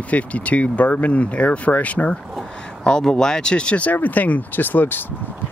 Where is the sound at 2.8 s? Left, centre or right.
Centre.